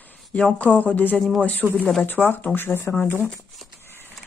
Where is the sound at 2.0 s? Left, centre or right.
Left.